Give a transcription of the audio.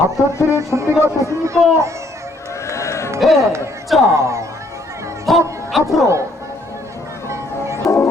터뜨릴 준비가 됐습니까? 네, 자, 헉 앞으로.